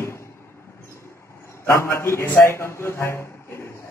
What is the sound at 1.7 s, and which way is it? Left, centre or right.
A man's voice, left.